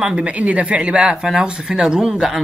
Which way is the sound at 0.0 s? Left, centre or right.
Centre.